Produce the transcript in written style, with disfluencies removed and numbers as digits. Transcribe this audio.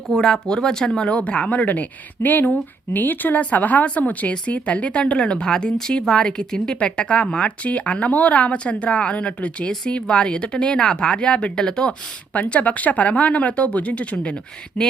కూడా పూర్వజన్మలో బ్రాహ్మణుడనే. నేను నీచుల సహవాసము చేసి తల్లిదండ్రులను బాధించి వారికి తిండి పెట్టక మార్చి అన్నమో రామచంద్ర అనునట్లు చేసి వారి ఎదుటనే నా భార్యా బిడ్డలతో పంచభక్ష పరమాన్నములతో భుజించుచుండెను.